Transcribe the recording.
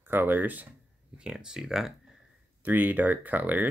colors. You can't see that. Three dark colors.